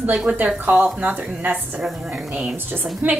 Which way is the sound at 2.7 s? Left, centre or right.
Right.